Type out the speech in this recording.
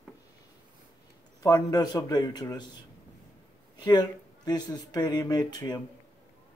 Fundus of the uterus. Here, this is perimetrium.